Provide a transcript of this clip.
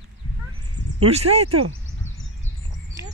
Šta je to?